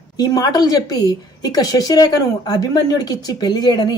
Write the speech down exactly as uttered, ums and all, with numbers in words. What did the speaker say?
ఈ మాటలు చెప్పి ఇక శశిరేఖను అభిమన్యుడికిచ్చి పెళ్లి చేయడని.